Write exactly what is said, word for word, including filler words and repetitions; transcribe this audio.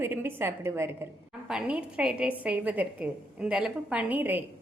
விரும்பி சாப்பிடுவார்கள். பன்னீர் fried rice செய்வதற்கு இந்த அளவு பன்னீரை.